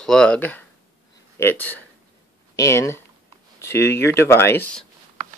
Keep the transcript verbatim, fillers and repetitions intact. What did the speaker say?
Plug it in to your device.